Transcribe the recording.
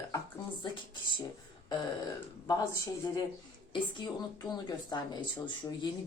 Aklınızdaki kişi bazı şeyleri eskiyi unuttuğunu göstermeye çalışıyor. Yeni